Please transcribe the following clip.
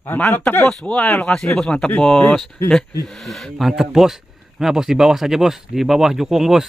Mantap, bos. Wah, lokasinya, bos, mantap, bos. Mantap, bos. Nah, bos, di bawah saja, bos. Di bawah jukung, bos.